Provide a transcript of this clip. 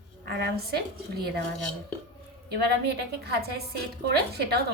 আরামসে ঝুলিয়ে দেওয়া যাবে। এবার আমি এটাকে খাঁচায় সেট করে সেটাও।